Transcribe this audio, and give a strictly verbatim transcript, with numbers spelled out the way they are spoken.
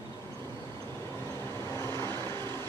(no speech)